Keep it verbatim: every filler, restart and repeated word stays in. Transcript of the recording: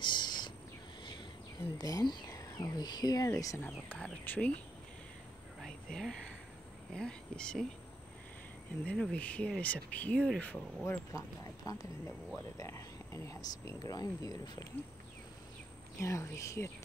And then over here there's an avocado tree right there. Yeah, you see? And then over here is a beautiful water plant that I planted in the water there, and it has been growing beautifully. And over here